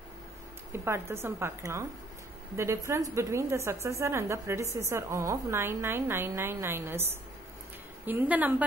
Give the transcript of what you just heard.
இப்போ அடுத்த சம் பார்க்கலாம். The difference between the successor and the predecessor of 99999 is, இந்த நம்பர்.